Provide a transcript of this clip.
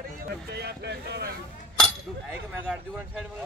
मैं गाड़ दूँ साइड में।